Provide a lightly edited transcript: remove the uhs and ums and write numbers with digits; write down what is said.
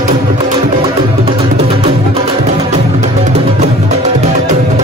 (no speech)